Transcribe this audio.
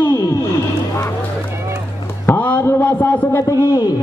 Luar biasa Sungai Tinggi.